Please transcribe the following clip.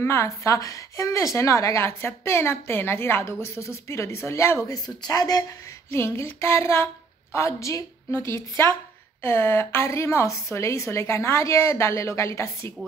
Massa? E invece no, ragazzi, appena appena tirato questo sospiro di sollievo, che succede? L'Inghilterra oggi, notizia, ha rimosso le isole Canarie dalle località sicure.